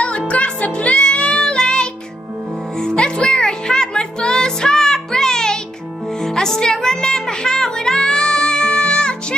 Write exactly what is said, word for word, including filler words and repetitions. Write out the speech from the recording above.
Across the blue lake, that's where I had my first heartbreak. I still remember how it all changed.